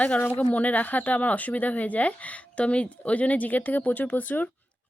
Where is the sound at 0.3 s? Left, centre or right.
Left.